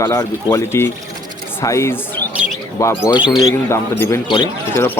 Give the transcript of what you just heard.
Colour, quality, size বা বয়স অনুযায়ী কিন্তু দামটা ডিপেন্ড করে। এছাড়াও।